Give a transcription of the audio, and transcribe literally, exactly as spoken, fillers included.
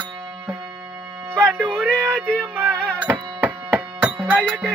பண்டூரு ஆச்சியம்மா.